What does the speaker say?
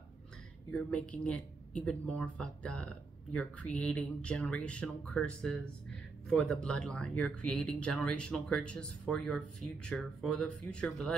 You're making it even more fucked up. You're creating generational curses for the bloodline. You're creating generational curses for your future, for the future blood.